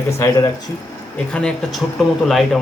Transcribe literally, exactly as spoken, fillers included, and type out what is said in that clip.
সাইডে রাখছি। এখানে একটা ছোট্ট মতো লাইট।